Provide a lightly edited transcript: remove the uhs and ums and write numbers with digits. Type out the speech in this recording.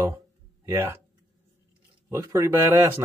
Yeah, looks pretty badass.